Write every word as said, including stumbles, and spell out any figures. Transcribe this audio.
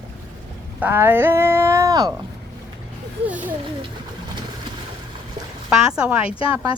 ตายแล้ว ปลาสวายจ้าปลา